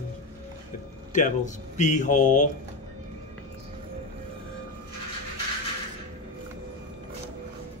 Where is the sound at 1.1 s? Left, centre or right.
Left.